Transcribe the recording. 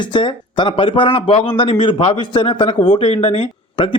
తన పరిపాలన బాగుందని మీరు భావిస్తేనే తనకు ఓటేయండని ప్రతి